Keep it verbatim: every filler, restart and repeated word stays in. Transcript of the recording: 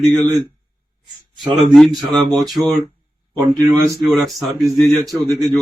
মেডিকেলে সারাদিন সারা বছর কন্টিনিউয়াসলি ওরা সার্ভিস দিয়ে যাচ্ছে, ওদেরকে।